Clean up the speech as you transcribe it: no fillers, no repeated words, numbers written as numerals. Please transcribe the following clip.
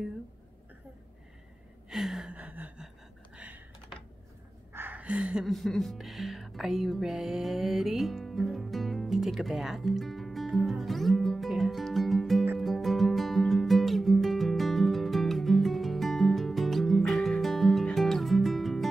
Are you ready to take a bath? Yeah.